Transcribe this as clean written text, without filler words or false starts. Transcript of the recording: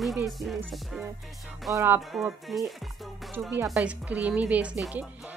Base भी ले सकते हैं और आपको अपनी जो भी आप इस क्रीमी बेस लेके।